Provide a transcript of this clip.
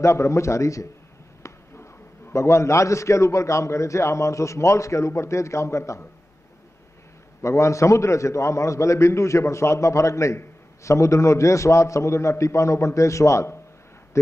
બધા બ્રહ્મચારી છે. ભગવાન લાર્જ સ્કેલ ઉપર કામ કરે છે, આ માણસો સ્મોલ સ્કેલ ઉપર તે જ કામ કરતા હોય. ભગવાન સમુદ્ર છે તો આ માણસ ભલે બિંદુ છે પણ સ્વાદમાં ફરક નહીં. સમુદ્રનો જે સ્વાદ, સમુદ્રના ટીપાનો પણ તે સ્વાદ.